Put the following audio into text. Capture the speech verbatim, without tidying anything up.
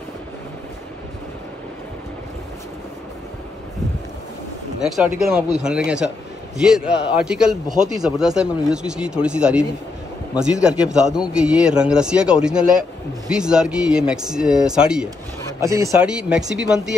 Next article हम आपको दिखाने लगे। अच्छा, ये आर्टिकल बहुत ही ज़बरदस्त है। मैं व्यूअर्स को इसकी थोड़ी सी तारीफ मज़ीद करके बता दूं कि ये रंगरसिया का ओरिजिनल है। बीस हज़ार की ये मैक्सी साड़ी है। अच्छा, ये साड़ी मैक्सी भी बनती है।